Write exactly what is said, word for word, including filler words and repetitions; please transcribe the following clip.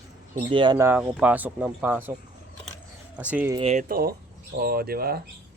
Hindi na ako pasok ng pasok. Kasi eto, oh, oh, di ba?